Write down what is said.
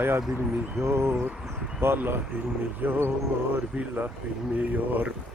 Bilmiyor, vallahi bilmiyor, billah bilmiyor.